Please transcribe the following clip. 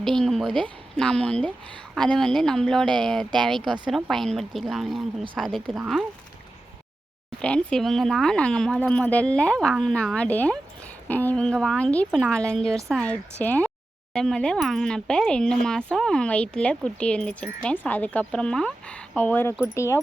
அப்படிங்கும்போது நாம் வந்து அதை வந்து நம்மளோட தேவைக்கோசரம் பயன்படுத்திக்கலாம் இல்லையா ஃப்ரெண்ட்ஸ். அதுக்கு தான் ஃப்ரெண்ட்ஸ். இவங்க தான் நாங்கள் முதல்ல வாங்கின ஆடு. இவங்க வாங்கி இப்போ 4-5 வருஷம் ஆயிடுச்சு. முத வாங்கினப்ப 2 மாதம் வயிற்றுல குட்டி இருந்துச்சு ஃப்ரெண்ட்ஸ். அதுக்கப்புறமா ஒவ்வொரு குட்டியாக.